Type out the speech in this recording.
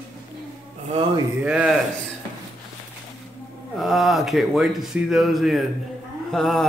Oh, yes. Ah, I can't wait to see those in. Ah.